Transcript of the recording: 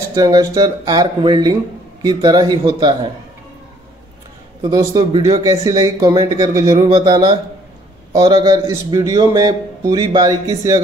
Tungsten arc welding की तरह ही होता है। तो दोस्तों वीडियो कैसी लगी कमेंट करके ज़रूर बताना, और अगर इस वीडियो में पूरी बारीकी से।